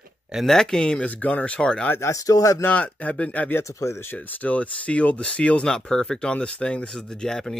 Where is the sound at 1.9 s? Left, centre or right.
Left.